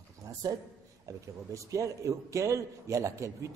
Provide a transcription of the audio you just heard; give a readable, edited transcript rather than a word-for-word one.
87, avec les Robespierre, et à laquelle plutôt.